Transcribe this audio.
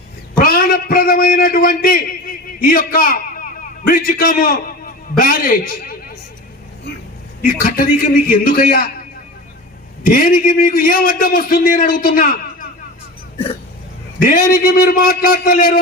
ప్రాణప్రదమైనటువంటి ఈ యొక్క bridge come barrage ఈ కట్టనీకి మీకు ఎందుకయ్యా? దేనికి మీకు ఏం అడ్డం వస్తుంది అని అడుగుతున్నా. దేనికి మీరు మాట్లాడతలేరు?